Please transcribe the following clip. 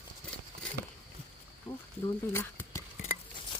โอ้ โดนไปละ